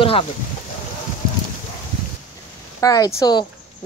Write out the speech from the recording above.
Have it. Alright, so.